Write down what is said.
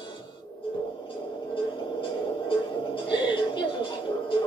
Jezus.